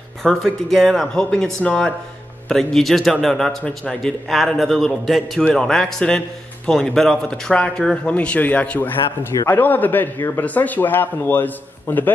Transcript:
perfect again. I'm hoping it's not, but you just don't know. Not to mention I did add another little dent to it on accident, pulling the bed off with the tractor. Let me show you actually what happened here. I don't have the bed here, but essentially what happened was when the bed